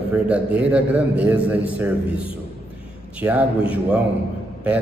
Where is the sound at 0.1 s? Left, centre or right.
Centre.